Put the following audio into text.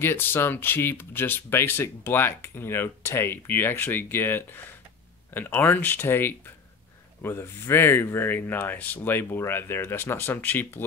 Get some cheap, just basic black, tape. You actually get an orange tape with a very, very nice label right there. That's not some cheap